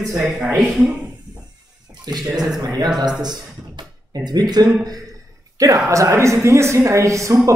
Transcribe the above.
Zweck reichen. Ich stelle es jetzt mal her und lasse das entwickeln. Genau, also all diese Dinge sind eigentlich super.